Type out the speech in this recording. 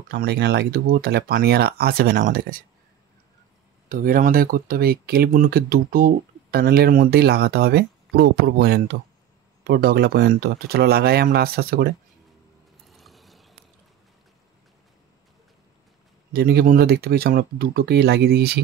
আমরা এখানে লাগিয়ে দেবো, তাহলে পানি আর আসবে না আমাদের কাছে। তো এবার আমাদের করতে হবে এই কেলপগুলোকে দুটো টানেলের মধ্যেই লাগাতে হবে, পুরো ওপর পর্যন্ত, পুরো ডগলা পর্যন্ত। তো চলো লাগাই আমরা আস্তে আস্তে করে। যেমনি কি বন্ধুরা দেখতে পেয়েছি আমরা দুটোকেই লাগিয়ে দিয়েছি।